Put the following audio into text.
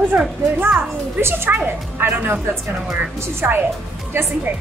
Those are good. Yeah, we should try it. I don't know if that's going to work. We should try it, just in case.